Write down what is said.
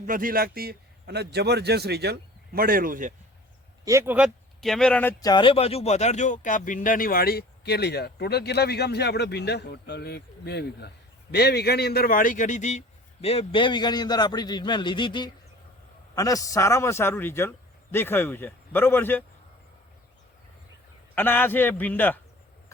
નથી લાગતી અને જબરજસ્ત રિઝલ્ટ મળેલું છે. એક વખત કેમેરાને ચારે બાજુ બતાડજો કે આ ભીંડાની વાડી કેટલી છે. ટોટલ કેટલા વીઘામાં છે આપણે ભીંડા? ટોટલ 2 વીઘા. 2 વીઘાની અંદર વાડી કરી હતી. 2 વીઘાની અંદર આપણી ટ્રીટમેન્ટ લીધી હતી અને સારામાં સારું રિઝલ્ટ દેખાયું છે, બરોબર છે? અને આ છે ભીંડા.